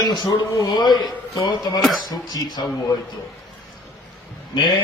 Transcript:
છોડવું હોય તો, તમારે સુખી થવું હોય તો મેં.